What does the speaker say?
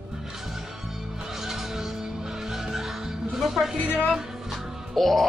Moet er nog wat kliederen? Oh.